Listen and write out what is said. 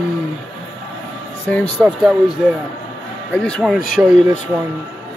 Same stuff that was there. I just wanted to show you this one.